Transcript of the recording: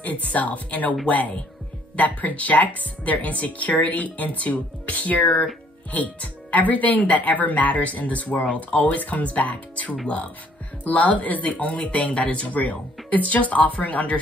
Itself in a way that projects their insecurity into pure hate. Everything that ever matters in this world always comes back to love. Love is the only thing that is real. It's just offering.